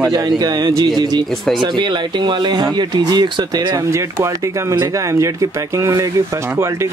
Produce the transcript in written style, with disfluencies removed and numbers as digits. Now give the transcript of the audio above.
Design के आए हैं। जी जी जी, सभी लाइटिंग वाले हैं। ये TG 113 MZ quality का मिलेगा, MZ की पैकिंग मिलेगी, फर्स्ट क्वालिटी।